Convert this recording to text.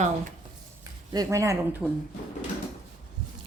เลขไม่น่าลงทุน